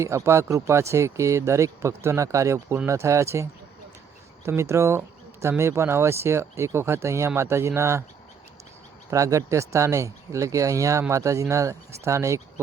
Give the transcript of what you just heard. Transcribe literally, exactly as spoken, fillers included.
અપાર કૃપા છે કે દરેક ભક્તોના કાર્યો પૂર્ણ થયા છે. તો મિત્રો, તમે પણ અવશ્ય એક વખત અહીંયા માતાજીના પ્રાગટ્ય સ્થાને, એટલે કે અહીંયા માતાજીના સ્થાને એક.